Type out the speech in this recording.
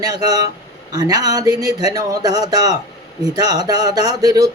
അനാദിനിധനോ ധാതാ വിധാതാ.